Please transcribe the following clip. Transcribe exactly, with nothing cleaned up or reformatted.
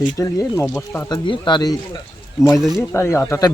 সেইটা নিয়ে ন বস্তা আটা দিয়ে তার এই ময়দা দিয়ে তার এই আটাটা।